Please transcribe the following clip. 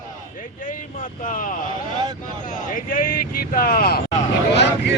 జై జై మాతా, జై జై గీతా.